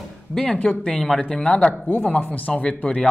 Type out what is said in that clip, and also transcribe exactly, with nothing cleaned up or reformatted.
Bem, aqui eu tenho uma determinada curva, uma função vetorial.